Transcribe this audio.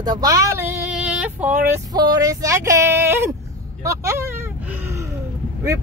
The valley, forest, forest again. Yeah. We